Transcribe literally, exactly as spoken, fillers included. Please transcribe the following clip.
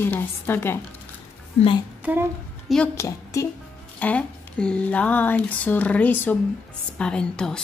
Ci resta che mettere gli occhietti e là il sorriso spaventoso.